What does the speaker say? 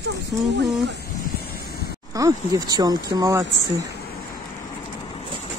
Угу. О, девчонки молодцы.